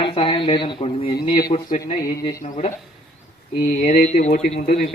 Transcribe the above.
సహాయం లేదనుకోండి, మీ ఎన్ని ఎఫర్ట్స్ పెట్టినా ఏం చేసినా కూడా ఈ ఏదైతే ఓటింగ్ ఉంటుందో.